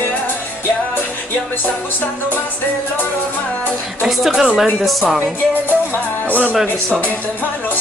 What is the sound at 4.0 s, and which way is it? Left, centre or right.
Speech, centre.